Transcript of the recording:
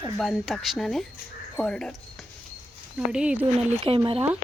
ಅವ್ರು ಬಂದ ತಕ್ಷಣವೇ ಹೊರಡೋದು. ನೋಡಿ, ಇದು ನೆಲ್ಲಿಕಾಯಿ ಮರ.